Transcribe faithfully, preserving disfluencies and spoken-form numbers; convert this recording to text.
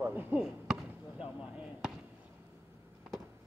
Out my hand.